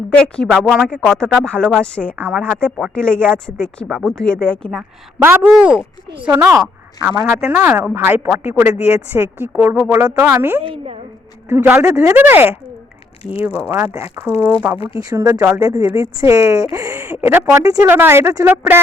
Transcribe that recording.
দেখি বাবু আমাকে কতটা ভালোবাসে। আমার হাতে পটি লেগে আছে, দেখি বাবু ধুয়ে দেয় কিনা। বাবু শোনো, আমার হাতে না ভাই পটি করে দিয়েছে, কি করব বলো তো আমি? তুমি জল দিয়ে ধুয়ে দেবে? কি বাবা, দেখো বাবু কি সুন্দর জল দিয়ে ধুয়ে দিচ্ছে। এটা পটি ছিল না, এটা ছিল।